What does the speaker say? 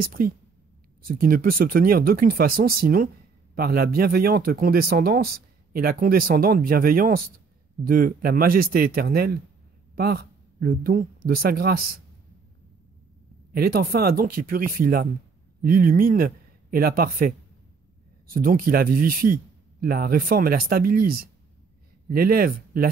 Esprit, ce qui ne peut s'obtenir d'aucune façon sinon par la bienveillante condescendance et la condescendante bienveillance de la majesté éternelle, par le don de sa grâce. Elle est enfin un don qui purifie l'âme, l'illumine et la parfait. Ce don qui la vivifie, la réforme et la stabilise, l'élève, la